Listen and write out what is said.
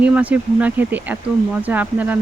মাছের ভুনা খেতে এত মজা, আপনারা।